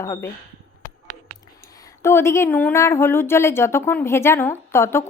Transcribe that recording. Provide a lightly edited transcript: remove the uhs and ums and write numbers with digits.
হবে। তো ওদিকে নুন আর হলুদ জলে যতক্ষণ ভেজানো ততক্ষণ।